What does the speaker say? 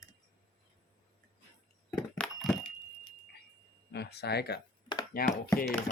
สายก็ยาวโอเคอยู่ครับ